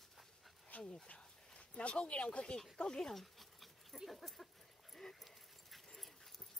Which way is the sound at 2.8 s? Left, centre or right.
Centre.